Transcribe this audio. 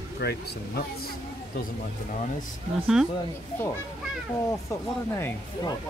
Grapes and nuts. Doesn't like bananas. But then Thug. Oh, Thug, what a name, Thug.